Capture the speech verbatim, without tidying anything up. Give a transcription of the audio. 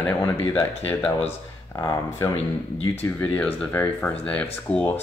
I didn't want to be that kid that was um, filming YouTube videos the very first day of school.